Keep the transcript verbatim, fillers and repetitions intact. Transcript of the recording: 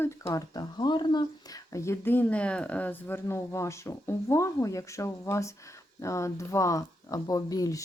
Карта гарна. Єдине, зверну вашу увагу, якщо у вас два або більше.